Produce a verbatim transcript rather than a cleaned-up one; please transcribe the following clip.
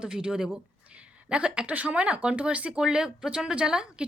Video দেবো। দেখো, একটা সময় না কন্ট্রোভার্সি করলে প্রচণ্ড জ্বালা।